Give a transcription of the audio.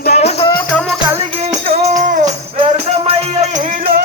శోకము కలిగించు వ్యర్థమయ్య ఈ.